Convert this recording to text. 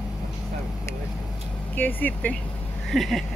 ¿Qué decirte?